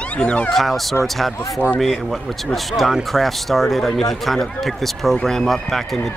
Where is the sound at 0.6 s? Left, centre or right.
Centre.